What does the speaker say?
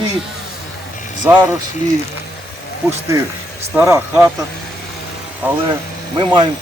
Зарослі, пустир, стара хата, але ми маємо.